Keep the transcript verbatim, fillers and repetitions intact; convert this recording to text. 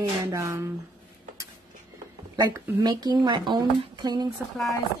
And um, like making my own cleaning supplies.